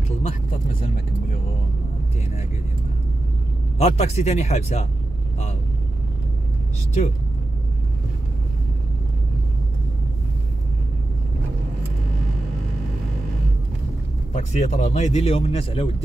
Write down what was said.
المحطات مازال ما كملوهم. تينا اكادير. ها الطاكسي تاني حابس. ها شفتو؟ الطاكسيات راه نايضين ليهم الناس على ود.